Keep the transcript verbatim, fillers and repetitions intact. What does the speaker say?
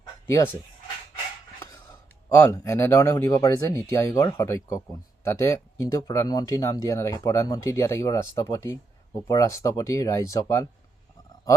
ঠিক আছে। অল এনেধৰণে সুধিব পাৰে যে নীতি আয়োগৰ সদস্য কোন। তাতে কিন্তু প্ৰধানমন্ত্ৰীৰ নাম দিয়া নাথাকে। প্ৰধানমন্ত্ৰী দিয়া থাকিব ৰাষ্ট্ৰপতি, উপ ৰাষ্ট্ৰপতি, ৰাজ্যপাল।